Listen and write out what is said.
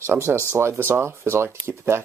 So I'm just going to slide this off because I like to keep the packaging.